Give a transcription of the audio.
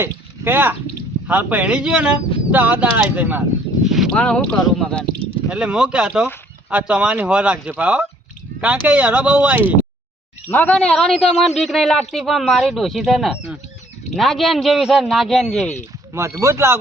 કયા હાલ પહેણી ગયો ને તો આવા દાડા આવી જાય મારે. પણ હું કરું મગન? એટલે હું કહેતો આ ચમાની હોર રાખજે પાહો, કારણ કે યારો બહુ આવી. મગન, હેરાની તો મને બીક નહીં લાગતી, પણ મારી ડોશી છે ને નાગેન જેવી છે, નાગેન જેવી. મજબૂત લાગુ.